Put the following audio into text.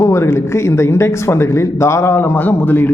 நம்புபவர்களுக்கு இந்த இண்டெக்ஸ் ஃபண்டுகளில் தாராளமாக முதலீடு.